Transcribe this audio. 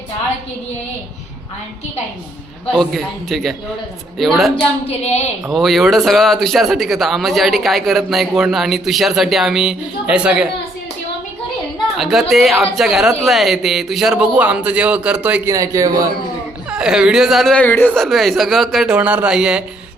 डाळ केली आहे, आणखी काही नाही बस. ओके, ठीक आहे. एवढं झालं. गुलाबजाम केले आहे. हो, एवढं सगळं तुषारसाठी करतो, आमच्यासाठी काय करत नाही कोण आणि तुषारसाठी आम्ही हे तुझं पण सगळे लग्न असेल तेव्हा मी करेल ना. मला अगं ते करायलाच आमच्या घरातलं आहे ते. तुषार बघू आमचं जेव्हा करतोय की नाही केव्हा. व्हिडिओ चालू आहे, व्हिडिओ चालू आहे, सगळं कट होणार नाही आहे.